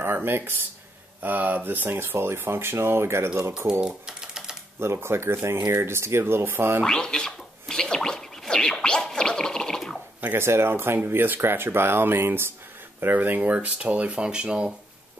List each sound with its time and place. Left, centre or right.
0.0 s speech: right
2.0 s speech: right
3.8 s typing: centre
4.7 s speech: right
6.8 s a sound: centre
10.3 s speech: right
13.0 s speech: right; by 14.7 s centre